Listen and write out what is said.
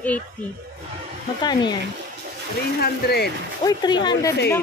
80. Magkano yan? 300. Uy, 300 lang.